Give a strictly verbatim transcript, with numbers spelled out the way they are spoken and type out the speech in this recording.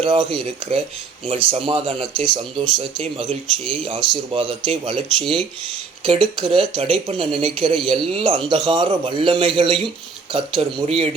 இருக்கிற உங்கள் சமாதானத்தை, சந்தோஷத்தை, மகிழ்ச்சியை, ஆசீர்வாதத்தை, வளர்ச்சியை கெடுக்கிற, தடை பண்ண நினைக்கிற எல்லா அந்தகார வல்லமைகளையும் கர்த்தர் முறியடி.